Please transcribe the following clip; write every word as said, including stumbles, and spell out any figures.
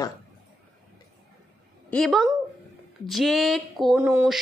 এবং যে কোনো।